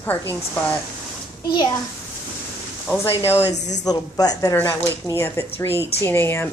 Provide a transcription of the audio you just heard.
Parking spot. Yeah. All I know is this little butt better not wake me up at 3:18 a.m.